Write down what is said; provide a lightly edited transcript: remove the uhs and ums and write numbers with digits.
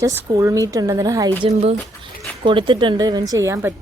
School meet ഉണ്ട്, അന്നേരം high jump കൊടുത്തിട്ടുണ്ട്. ഇവൻ ചെയ്യാൻ.